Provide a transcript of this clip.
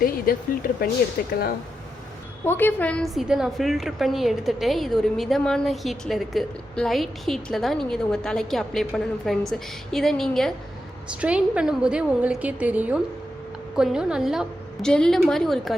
இதை ஃபில்ட்ரு பண்ணி எடுத்துக்கலாம். ஓகே ஃப்ரெண்ட்ஸ், இதை நான் ஃபில்ட்ரு பண்ணி எடுத்துட்டேன். இது ஒரு மிதமான ஹீட்டில் இருக்குது. லைட் ஹீட்டில் தான் நீங்கள் இதை உங்கள் தலைக்கு அப்ளை பண்ணணும் ஃப்ரெண்ட்ஸ். இதை நீங்கள் ஸ்ட்ரெயின் பண்ணும்போதே உங்களுக்கே தெரியும், கொஞ்சம் நல்லா ஜெல்லு மாதிரி ஒரு.